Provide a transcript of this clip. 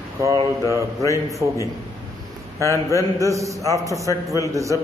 Called brain fogging. And when this after effect will disappear.